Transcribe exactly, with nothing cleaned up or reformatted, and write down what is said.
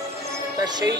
তা সেই।